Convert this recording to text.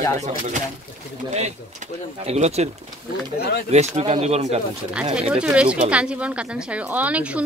এগুলো হচ্ছে রেশমি কাঞ্জিভরম কাতান শাড়ি। আচ্ছা, এটা হচ্ছে রেশমি কাঞ্জিভরম কাতান শাড়ি, অনেক সুন্দর।